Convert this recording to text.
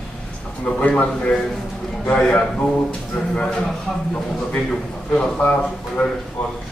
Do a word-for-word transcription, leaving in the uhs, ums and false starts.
אנחנו מדברים על לימודי היהדות, בדיוק, הכי רחב, שכולל את כל.